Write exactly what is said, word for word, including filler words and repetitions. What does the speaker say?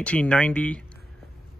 nineteen ninety.